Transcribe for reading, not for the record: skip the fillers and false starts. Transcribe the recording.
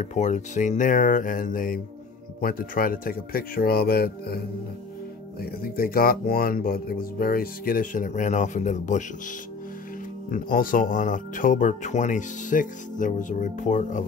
Reported seen there, and they went to try to take a picture of it, and I think they got one, but it was very skittish and it ran off into the bushes. And also on October 26th, there was a report of